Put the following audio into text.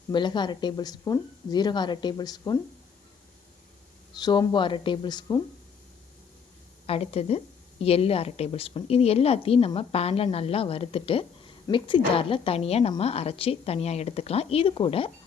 மிளகு 1/2 table spoon, ஜீரகம் 1/2 table spoon, சோம்பு 1/2 டேபிள் ஸ்பூன், அடுத்தது எள்ளு 1/2 டேபிள் ஸ்பூன். இது எல்லாத்தையும் நம்ம பேனில் நல்லா வறுத்துட்டு மிக்சி ஜாரில் தனியாக நம்ம அரைச்சி தனியாக எடுத்துக்கலாம். இது கூட